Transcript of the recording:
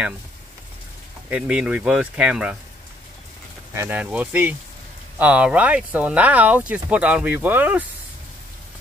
It means reverse camera. And then we'll see. Alright, so now just put on reverse.